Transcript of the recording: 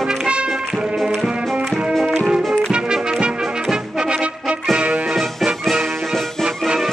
(no speech)